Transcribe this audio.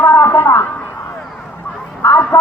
আসে না। আজ।